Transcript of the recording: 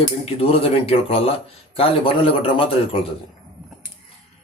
ಬೆಂಕಿ ದೂರದ ಬೆಂಕಿ ಹೇಳ್ಕೊಳ್ಳಲ್ಲ, ಖಾಲಿ ಬರ್ನಲ್ಲಿ ಕೊಟ್ಟರೆ ಮಾತ್ರ ಹಿಡ್ಕೊಳ್ತದೆ.